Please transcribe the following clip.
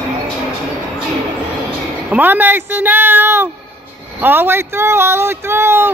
Come on, Mason, now. All the way through, all the way through.